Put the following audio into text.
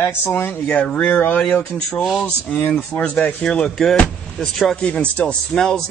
Excellent. You got rear audio controls, and the floors back here look good. This truck even still smells